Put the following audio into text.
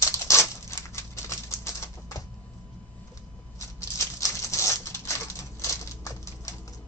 (no speech)